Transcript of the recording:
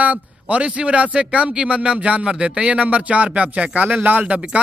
और इसी वजह से कम कीमत में हम जानवर देते हैं। ये नंबर 4 पे आप चेक कर लें, लाल डब्बी।